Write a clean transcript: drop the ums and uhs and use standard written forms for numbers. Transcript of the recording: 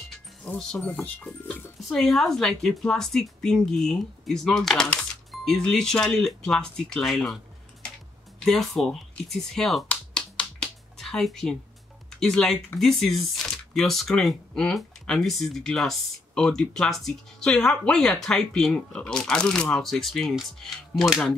Oh, somebody's coming. So it has like a plastic thingy. It's not glass. It's literally plastic nylon. Therefore, it is hell typing. It's like this is your screen, and this is the glass or the plastic. So you have, when you're typing, oh, I don't know how to explain it more than